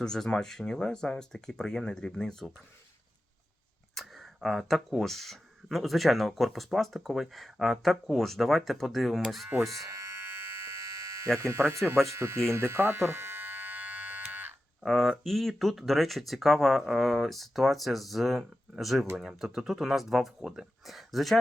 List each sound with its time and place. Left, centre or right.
0.0 s speech: centre
3.9 s speech: centre
9.7 s a sound: right
11.9 s electric shaver: right
14.8 s speech: centre